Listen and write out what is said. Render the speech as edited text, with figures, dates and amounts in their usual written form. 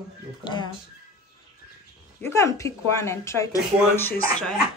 You can't. Yeah. You can pick one and try to Pick one. She's trying.